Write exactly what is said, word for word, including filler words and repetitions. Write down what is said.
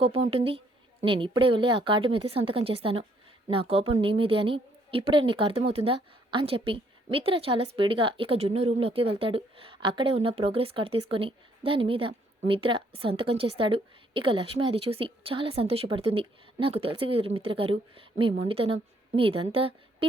కోపం ఉంటుంది? నేను ఇప్పుడే వెళ్ళి ఆ కార్డు మీద సంతకం చేస్తాను. నా కోపం నీ మీదే అని ఇప్పుడే నీకు అర్థమవుతుందా అని చెప్పి మిత్ర చాలా స్పీడ్గా ఇక జున్ను రూమ్లోకి వెళ్తాడు. అక్కడే ఉన్న ప్రోగ్రెస్ కార్డు తీసుకొని దాని మీద మిత్ర సంతకం చేస్తాడు. ఇక లక్ష్మి అది చూసి చాలా సంతోషపడుతుంది. నాకు తెలుసు మిత్ర గారు, మీ మొండితనం మీదంతా.